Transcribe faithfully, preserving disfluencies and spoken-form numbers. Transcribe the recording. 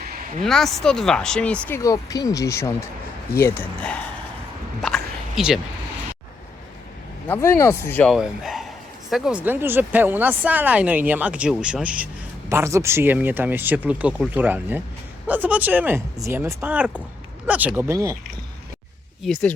Na sto dwa, Siemińskiego pięćdziesiąt jeden. Bar. Idziemy. Na wynos wziąłem. Z tego względu, że pełna sala, no i nie ma gdzie usiąść. Bardzo przyjemnie tam jest, cieplutko, kulturalnie. No zobaczymy. Zjemy w parku. Dlaczego by nie? Jesteśmy.